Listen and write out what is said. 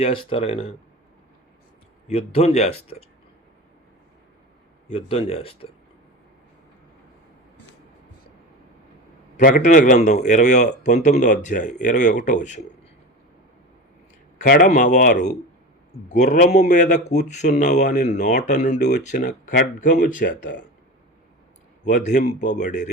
చేస్తారు ఆయన? యుద్ధం చేస్తారు, యుద్ధం చేస్తారు. ప్రకటన గ్రంథం 19వ అధ్యాయం 21వ వచనం. కడమవారు గుర్రము మీద కూర్చున్నవాని నోట నుండి వచ్చిన ఖడ్గము చేత వధింపబడిరి.